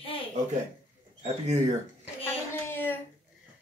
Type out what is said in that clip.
Okay. Happy New Year. Happy New Year.